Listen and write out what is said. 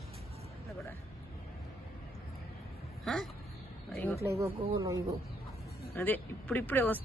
కూడా. దీంట్లో ఇగో గోవులు ఇగో. అదే ఇప్పుడిప్పుడే.